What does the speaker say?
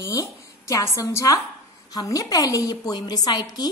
क्या समझा? हमने पहले ये पोएम रिसाइट की।